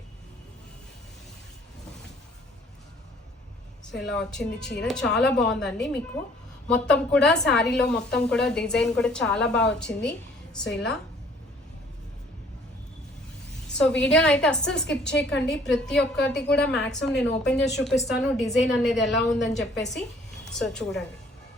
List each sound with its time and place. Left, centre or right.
3.9 s a woman's voice: centre
13.7 s a woman's voice: centre
15.0 s a woman's voice: left
15.3 s a woman's voice: centre